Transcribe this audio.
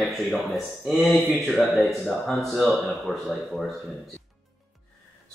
Make sure you don't miss any future updates about Huntsville and, of course, Lake Forest Community.